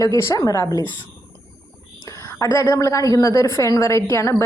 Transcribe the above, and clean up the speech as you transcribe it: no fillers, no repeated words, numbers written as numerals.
അലോകേഷ്യ mirabilis. അടുത്തായിട്ട് നമ്മൾ കാണിക്കുന്നത് ഒരു ഫേൺ വെറൈറ്റിയാണ്.